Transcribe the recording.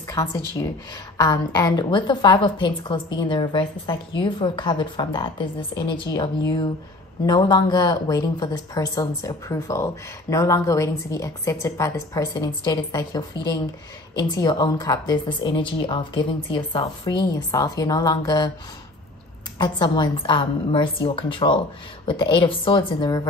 Discounted you. And with the Five of Pentacles being in the reverse, it's like you've recovered from that. There's this energy of you no longer waiting for this person's approval, no longer waiting to be accepted by this person. Instead, it's like you're feeding into your own cup. There's this energy of giving to yourself, freeing yourself. You're no longer at someone's mercy or control. With the Eight of Swords in the reverse,